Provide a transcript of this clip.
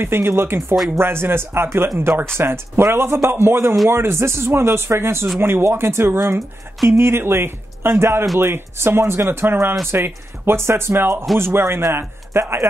Everything you're looking for, a resinous, opulent, and dark scent. What I love about More Than Word is this is one of those fragrances when you walk into a room, immediately, undoubtedly, someone's gonna turn around and say, what's that smell? Who's wearing that? That